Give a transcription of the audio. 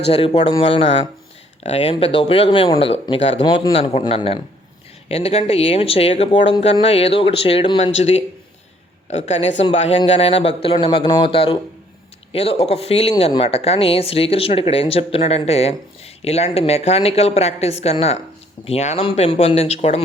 జరిగిపోవడం వలన ఏం పెద్ద ఉపయోగం ఏమి ఉండదు. మీకు అర్థమవుతుంది అనుకుంటున్నాను నేను. ఎందుకంటే ఏమి చేయకపోవడం కన్నా ఏదో ఒకటి చేయడం మంచిది. కనీసం బాహ్యంగానైనా భక్తిలో నిమగ్నం అవుతారు, ఏదో ఒక ఫీలింగ్ అనమాట. కానీ శ్రీకృష్ణుడు ఇక్కడ ఏం చెప్తున్నాడంటే, ఇలాంటి మెకానికల్ ప్రాక్టీస్ కన్నా జ్ఞానం పెంపొందించుకోవడం.